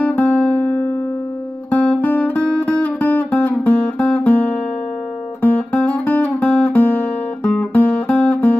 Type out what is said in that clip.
(no speech)